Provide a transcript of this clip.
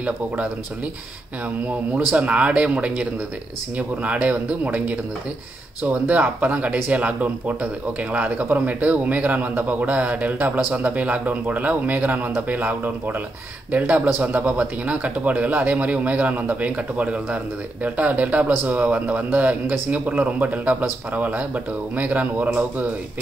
போகக்கூடாதுன்னு சொல்லி முழுசாக நாடே முடங்கி இருந்தது. சிங்கப்பூர் நாடே வந்து முடங்கி இருந்தது. ஸோ வந்து அப்போ தான் கடைசியாக லாக்டவுன் போட்டது, ஓகேங்களா. அதுக்கப்புறமேட்டு ஒமேக்ரான் வந்தப்போ கூட டெல்டா ப்ளஸ் வந்தப்போ லாக்டவுன் போடலை, ஒமேக்ரான் வந்தப்போ லாக்டவுன் போடலை. டெல்டா ப்ளஸ் வந்தப்போ பார்த்தீங்கன்னா கட்டுப்பாடுகள், அதே மாதிரி ஒமேக்ரான் வந்தப்பையும் கட்டுப்பாடுகள் தான் இருந்தது. டெல்டா ப்ளஸ் வந்த இங்கே சிங்கப்பூரில் ரொம்ப டெல்டா ப்ளஸ் பரவாயில்ல, பட் ஒமேக்ரான் ஓரளவுக்கு.